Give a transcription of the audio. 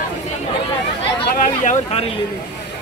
આવી જાવ, થારી લઈ.